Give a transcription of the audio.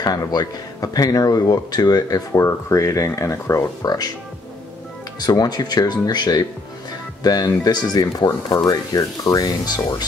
Kind of like a painterly look to it if we're creating an acrylic brush. So once you've chosen your shape, then this is the important part right here, grain source.